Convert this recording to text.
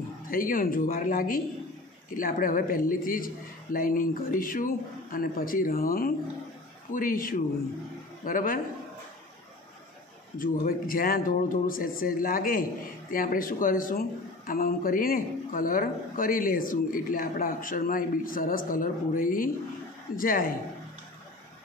થઈ ગયું ને? જો વાર લાગી એટલે આપણે હવે પહેલેથી જ લાઇનિંગ કરીશું અને પછી રંગ પૂરીશું, બરાબર? જો હવે જ્યાં થોડું થોડું સહેજ સહેજ લાગે ત્યાં આપણે શું કરીશું? આમાં આમ કરીને કલર કરી લેશું, એટલે આપણા અક્ષરમાં એ બી સરસ કલર પૂરાઈ જાય.